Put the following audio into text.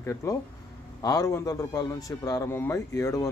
మార్కెట్లో 600 రూపాయల నుంచి ప్రారంభమై 700.